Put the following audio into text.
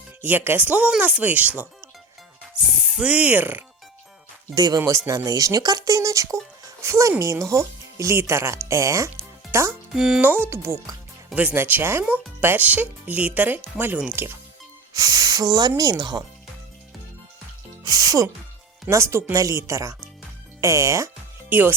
Яке слово в нас вийшло? Сир. Дивимось на нижню картиночку. Фламінго, літера Е та ноутбук. Визначаємо перші літери малюнків. Фламінго. Ф. Наступна літера Е. І